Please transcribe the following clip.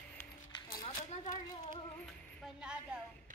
Ronaldo Nazario. Bernardo.